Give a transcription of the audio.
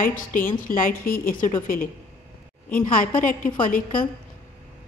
Stains slightly acidophilic. In hyperactive follicle,